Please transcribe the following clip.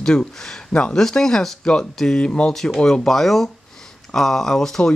Do. Now this thing has got the Multioil bio. I was told